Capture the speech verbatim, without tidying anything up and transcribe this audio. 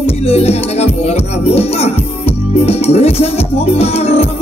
นี้เลยแล้วกันนะครับผมครับผมมา เรียนเชิญครับผมมา